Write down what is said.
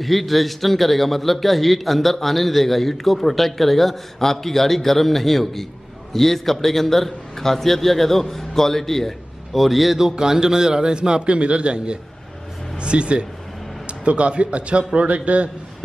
Heat resistant करेगा, मतलब क्या, हीट अंदर आने नहीं देगा, हीट को प्रोटेक्ट करेगा, आपकी गाड़ी गर्म नहीं होगी। ये इस कपड़े के अंदर खासियत या कह दो क्वालिटी है। और ये दो कान जो नज़र आ रहे हैं इसमें आपके मिरर जाएंगे, शीशे। तो काफ़ी अच्छा प्रोडक्ट है।